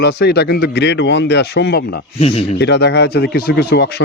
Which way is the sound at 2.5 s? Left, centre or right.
Left.